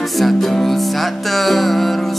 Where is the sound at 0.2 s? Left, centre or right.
Centre.